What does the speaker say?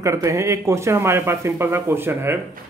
करते हैं। एक क्वेश्चन हमारे पास सिंपल सा क्वेश्चन है।